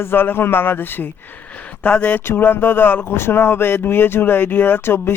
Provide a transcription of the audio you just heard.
দল এখন বাংলাদেশে। তাদের চূড়ান্ত দল ঘোষণা হবে 2 জুলাই 2024।